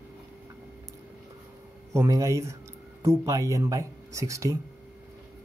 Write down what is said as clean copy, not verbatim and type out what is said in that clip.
Omega is 2 pi n by 60.